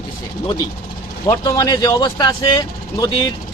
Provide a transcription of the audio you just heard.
নদী বর্তমানে যে অবস্থা আছে নদীর।